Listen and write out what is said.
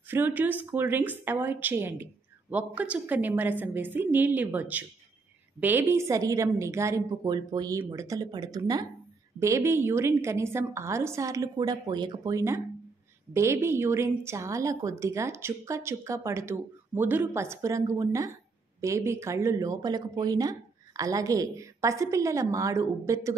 Fruit juice, cool drinks avoid చేయండి. ఒక్క చుక్క నిమ్మరసం వేసి నీళ్ళివ్వచ్చు. బేబీ శరీరం నిగారింపు కోల్పోయి ముడతలు పడుతున్నా, బేబీ యూరిన్ కనీసం 6 సార్లు కూడా పోయకపోయినా, బేబీ యూరిన్ చాలా కొద్దిగా చుక్క చుక్క పడుతూ ముదురు పసుపు రంగు ఉన్నా, బేబీ కళ్ళు లోపలకు పోయినా, అలాగే పసిపిల్లల మాడు ఉబ్బెత్తుగా.